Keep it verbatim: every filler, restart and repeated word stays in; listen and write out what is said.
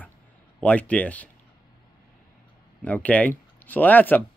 Like this. Okay, so that's a